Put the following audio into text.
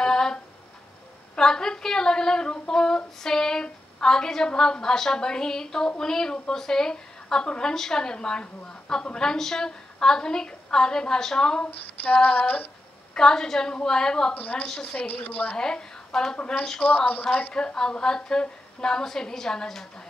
प्राकृत के अलग अलग रूपों से आगे जब भाषा बढ़ी तो उन्हीं रूपों से अपभ्रंश का निर्माण हुआ। अपभ्रंश आधुनिक आर्य भाषाओं का जो जन्म हुआ है वो अपभ्रंश से ही हुआ है और अपभ्रंश को अवहट्ठ, अवहत्थ नामों से भी जाना जाता है।